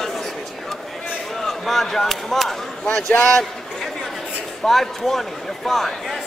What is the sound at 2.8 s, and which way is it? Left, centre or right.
Speech, centre.